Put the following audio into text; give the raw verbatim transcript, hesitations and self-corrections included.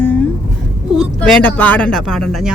വേണ്ട, പാടണ്ട, പാടണ്ട. ഞാൻ.